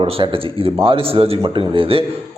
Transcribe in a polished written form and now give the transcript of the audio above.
Strategy. இது மாரி செல்வராஜுக்கு மட்டும் கிடையாது.